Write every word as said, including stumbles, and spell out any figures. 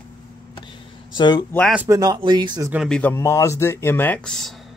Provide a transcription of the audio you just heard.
So last but not least is gonna be the Mazda M X.